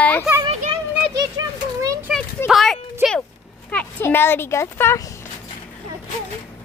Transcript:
Okay, we're going to do trampoline tricks again. Part 2. Part 2. Melody goes first. Okay.